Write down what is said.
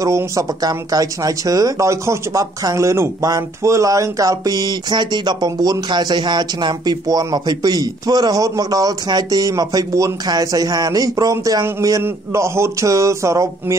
រោងសិប្បកម្មកែច្នៃឈើដោយខុសច្បាប់ខាងលើនោះ បានធ្វើឡើងកាលពីថ្ងៃទី19ខែសីហាឆ្នាំ2022 ធ្វើរហូតមកដល់ថ្ងៃទី24ខែសីហានេះ ព្រមទាំងមានដកហូតឈើសរុបមាន